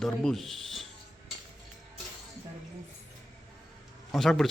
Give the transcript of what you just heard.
ದರ್ಬೂಸ್. ಹಾಂ, ಸಾಕ್ಬಿಡು.